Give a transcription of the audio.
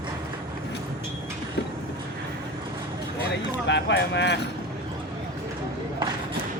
ไหนละ20 บาทค่อยเอามา